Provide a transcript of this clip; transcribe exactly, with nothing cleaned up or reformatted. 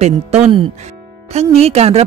เป็นต้น ทั้งนี้การระ